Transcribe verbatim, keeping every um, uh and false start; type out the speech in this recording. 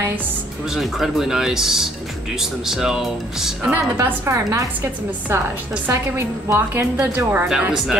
Nice. It was incredibly nice. Introduced themselves. And then the best part, Max gets a massage. The second we walk in the door, Max That was nice.